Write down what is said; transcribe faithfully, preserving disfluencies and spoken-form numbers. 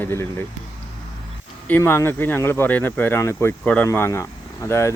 ഇതിലുണ്ട്. ഈ മാങ്ങക്ക് ഞങ്ങൾ പറയുന്ന പേരാണ് കോഴിക്കോടൻ മാങ്ങ. അതായത്.